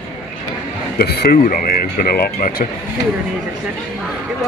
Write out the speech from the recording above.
The food on here has been a lot better. Food on here is exceptional.